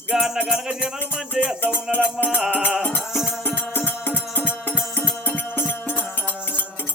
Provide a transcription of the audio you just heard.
గాన్న కనుక జనం మంచి ఎత్త ఉన్నాడమ్మా.